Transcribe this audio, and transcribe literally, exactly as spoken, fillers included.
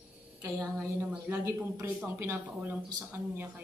Kaya ngayon naman, lagi pong prito ang pinapaulam ko sa kanya.